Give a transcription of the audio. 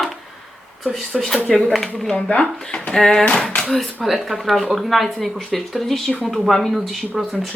Coś takiego tak wygląda. To jest paletka, która w oryginalnej cenie kosztuje 40 funtów, była minus 10%,